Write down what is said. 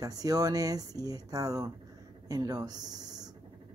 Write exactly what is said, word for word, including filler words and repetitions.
Y he estado en los